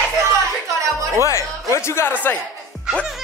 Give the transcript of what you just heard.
What? What you got to say? What?